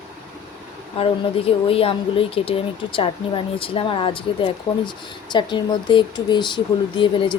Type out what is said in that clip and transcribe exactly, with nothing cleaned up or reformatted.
আর অন্যদিকে ওই আমগুলোই কেটে আমি একটু চাটনি বানিয়েছিলাম। আর আজকে দেখো আমি চাটনির মধ্যে একটু বেশি হলুদ দিয়ে ফেলেছি।